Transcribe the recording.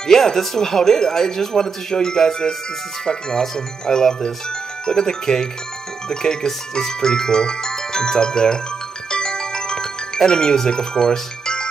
Yeah, that's about it. I just wanted to show you guys this. This is fucking awesome. I love this. Look at the cake. The cake is pretty cool on top there. And the music, of course.